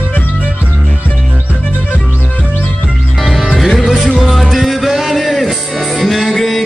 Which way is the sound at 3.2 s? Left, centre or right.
Centre.